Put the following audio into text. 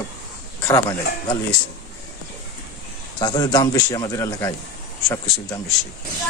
খারাপ হয় নাই, ভালোই হয়েছে। তারপরে দাম বেশি আমাদের এলাকায়, সব কিছুর দাম বেশি।